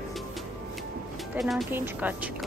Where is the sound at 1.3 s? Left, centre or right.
Centre.